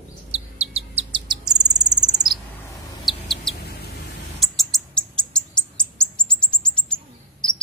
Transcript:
(no speech)